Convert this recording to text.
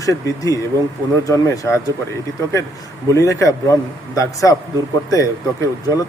বৃদ্ধি এবং পুনর্জন্মে সাহায্য করে। এটি ত্বকের বলিরেখা, ব্রণ, দাগছাপ দূর করতে, ত্বকের উজ্জ্বলতা।